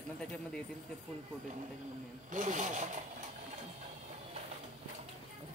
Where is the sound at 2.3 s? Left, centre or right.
Right.